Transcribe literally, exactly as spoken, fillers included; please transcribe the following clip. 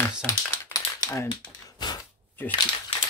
And just.